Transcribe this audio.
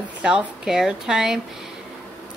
Self-care time.